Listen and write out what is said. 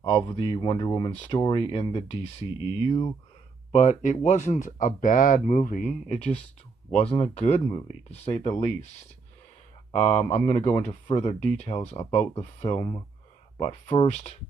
of the Wonder Woman story in the DCEU, but it wasn't a bad movie. It just wasn't a good movie, to say the least. I'm going to go into further details about the film, but first,